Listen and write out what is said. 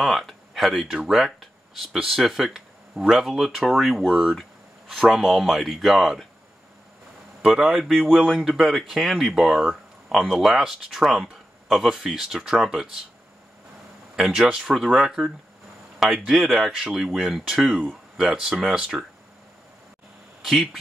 Not had a direct, specific, revelatory word from Almighty God. But I'd be willing to bet a candy bar on the last trump of a Feast of Trumpets. And just for the record, I did actually win 2 that semester. Keep